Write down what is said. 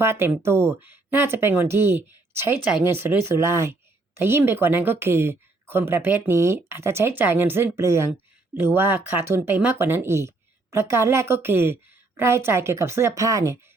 ผ้าเต็มตู้ น่าจะเป็นคนที่ใช้จ่ายเงินสุรุ่ยสุร่าย แต่ยิ่งไปกว่านั้นก็คือ คนประเภทนี้อาจจะใช้จ่ายเงินสิ้นเปลือง หรือว่าขาดทุนไปมากกว่านั้นอีก ประการแรกก็คือ รายจ่ายเกี่ยวกับเสื้อผ้าเนี่ย